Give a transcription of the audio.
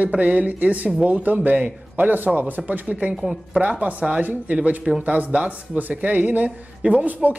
Para ele esse voo também. Olha só, você pode clicar em comprar passagem, ele vai te perguntar as datas que você quer ir, né? E vamos supor que